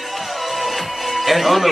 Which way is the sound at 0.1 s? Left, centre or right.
Centre.